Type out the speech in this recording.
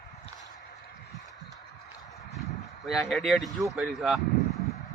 ભાઈ, આ હેડી હેડી જેવું કર્યું છે આ.